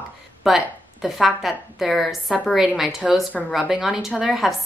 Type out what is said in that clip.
But the fact that they're separating my toes from rubbing on each other have